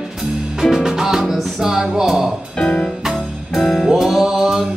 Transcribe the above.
On the sidewalk, one.